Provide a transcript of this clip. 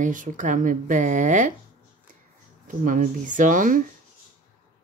Szukamy B. Tu mamy bizon.